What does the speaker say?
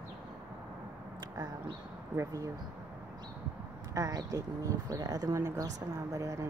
review. I didn't mean for the other one to go so long, but I didn't.